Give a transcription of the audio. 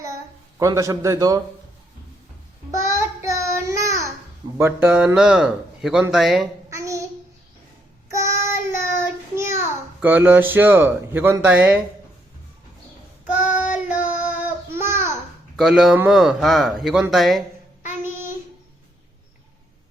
कोणता शब्द आहे तो? बटन. बटन. हे कोणता आहे? आणि कलश. कलश. हे कोणता आहे? कलम. कलम. हा, हे कोणता आहे? आणि.